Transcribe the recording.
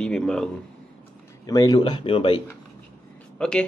Memang elok lah, memang baik. Okey.